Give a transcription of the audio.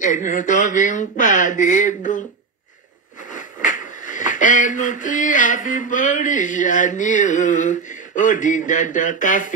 Ẹnu tó fi ń pàdé gún. Ẹnu tí a fi bóríṣà ní o, ó di dandan ká fi.